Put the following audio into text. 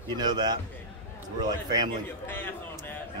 You know that. We're like family. And